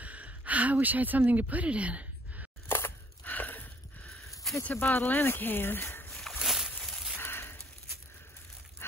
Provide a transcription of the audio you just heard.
I wish I had something to put it in. It's a bottle and a can.